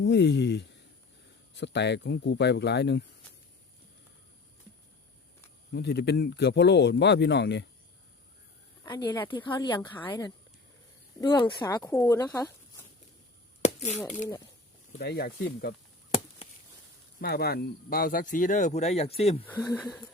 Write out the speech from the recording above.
ยสแต็กของกูไปบักหลายหนึ่งมันที่จะเป็นเกือบพอโลเห็นบ่พี่น้องนี่ อันนี้แหละที่เขาเลี้ยงขายนั่นด้วงสาคูนะคะ นี่แหละนี่แหละ ผู้ใดอยากซิมกับ มาบ้านบ่าวศักดิ์ศรีเด้อผู้ใดอยากซิม